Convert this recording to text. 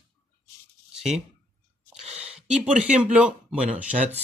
¿Sí? Y por ejemplo, bueno, ya.